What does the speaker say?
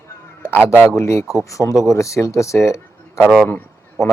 আদাগুলি খুব সুন্দর করে ছিলতেছে, কারণ।